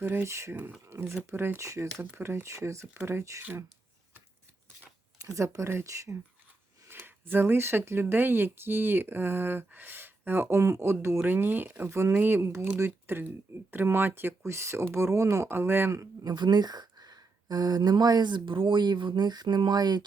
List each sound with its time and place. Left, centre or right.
0.0 s speech: right
2.8 s speech: right
5.2 s speech: right
6.8 s speech: right
16.2 s speech: right